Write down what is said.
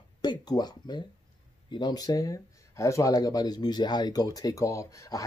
Big guap, man. You know what I'm saying? That's what I like about his music, how he go take off, how